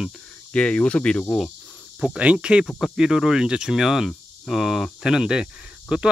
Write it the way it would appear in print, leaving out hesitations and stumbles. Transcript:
게 요소비료고, NK 복합비료를 이제 주면 되는데, 그것도.